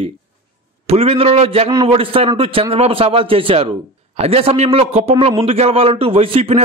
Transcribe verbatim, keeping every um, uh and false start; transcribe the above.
పులివెందులలో జగన్ను ఓడిస్తానంటూ చంద్రబాబు సవాల్ చేశారు. అదే సమయంలో కుప్పంలో ముందు గెలవాలంటూ వైసీపీ.